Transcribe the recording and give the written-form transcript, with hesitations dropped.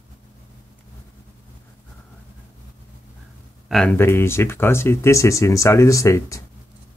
And very easy because this is in solid state.